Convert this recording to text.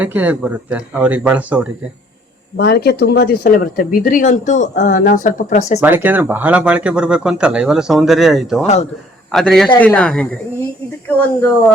ಬಾಳಿಕೆ ಹೇಗೆ ಬರುತ್ತೆ ಅವ್ರಿಗೆ, ಬಳಸೋರಿಗೆ? ಬಾಳಿಕೆ ತುಂಬಾ ದಿವಸನೇ ಬರುತ್ತೆ. ಬಿದಿರಿಗಂತೂ ನಾವು ಸ್ವಲ್ಪ ಪ್ರೊಸೆಸ್. ಬಾಳಿಕೆ ಅಂದ್ರೆ ಬಹಳ ಬಾಳಿಕೆ ಬರ್ಬೇಕು ಅಂತಲ್ಲ, ಇವೆಲ್ಲ ಸೌಂದರ್ಯ ಇದು. ಹೌದು. ಆದ್ರೆ ಎಷ್ಟು ದಿನ ಹೆಂಗೆ? ಇದಕ್ಕೆ ಒಂದು